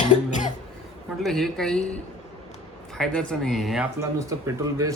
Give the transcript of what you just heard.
म्हटलं हे काही फायद्याचं नाही आहे, हे आपला नुसतं पेट्रोल वेस्ट.